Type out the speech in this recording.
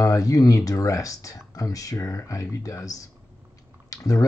You need to rest. I'm sure Ivy does. The